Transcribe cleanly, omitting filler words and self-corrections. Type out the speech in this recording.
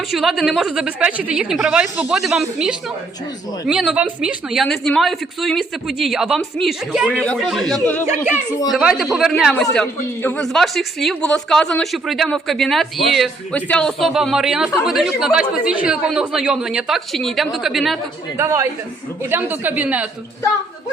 Влади не можуть забезпечити їхні права і свободи. Вам смішно? Ні, ну вам смішно. Я не знімаю, фіксую місце події, а вам смішно. Я теж буду фіксувати. Давайте повернемося. З ваших слів було сказано, що пройдемо в кабінет, і ось ця особа Марина Слободенюк надасть посвідчення до повного ознайомлення. Так чи ні? Йдемо до кабінету. Давайте. Йдемо до кабінету. Так.